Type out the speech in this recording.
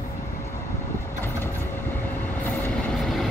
(no speech)